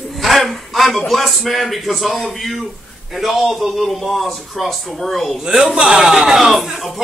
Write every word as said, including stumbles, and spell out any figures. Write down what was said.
I'm I'm a blessed man because all of you and all the little maws across the world Little have become a part.